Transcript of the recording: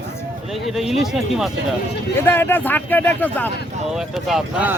এটা ইলিশ না কি মাছ এটা? এটা ঝাটকা, এটা একটা জাত। ও, একটা জাত না?